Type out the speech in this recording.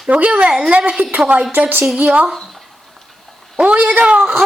여기 왜 엘리베이터가 있죠, 저기요? 오, 얘들아.